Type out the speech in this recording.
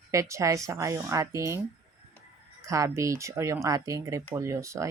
Pechay saka yung ating cabbage or yung ating repolyo. So,